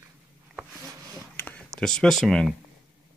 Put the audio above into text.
The specimen.